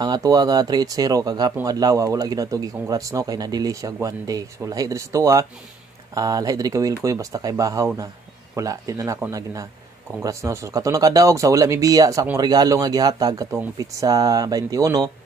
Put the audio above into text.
Ang atuwa nga 380 kagahapong adlaw wala gyud nato gi-congrats no kay na-delay siya one day. So lahi diri sa tuwa, lahi diri ka Wilkoy basta kay bahaw na wala di na nako na gina congrats no. So kato nakadaog sa wala mibiya sa akong regalo nga gihatag katong pizza 21.